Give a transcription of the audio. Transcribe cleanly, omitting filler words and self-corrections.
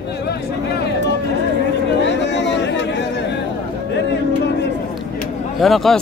Yana qaysi?